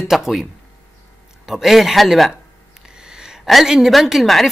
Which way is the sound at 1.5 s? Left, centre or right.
Centre.